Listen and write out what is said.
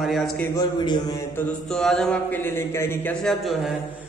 हमारी आज के एक और वीडियो में। तो दोस्तों आज हम आपके लिए लेकर आए कि कैसे आप जो है।